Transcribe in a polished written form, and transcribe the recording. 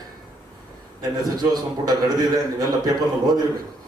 ನಿನ್ನೆ ಸಚಿವ ಸಂಪುಟ ನಡೆದಿದೆ, ನೀವೆಲ್ಲ ಪೇಪರ್ನಲ್ಲಿ ಓದಿರ್ಬೇಕು.